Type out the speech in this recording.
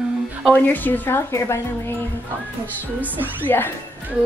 Oh, and your shoes are out here, by the way. Oh, my shoes? Yeah.